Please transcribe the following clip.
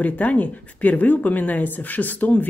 Британии впервые упоминается в VI